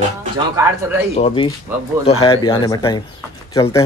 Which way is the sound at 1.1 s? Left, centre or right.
Centre.